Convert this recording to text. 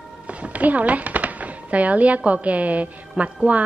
之後呢，就有呢一個嘅蜜瓜。